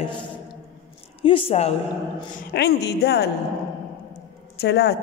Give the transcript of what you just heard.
يساوي عندي دال 3.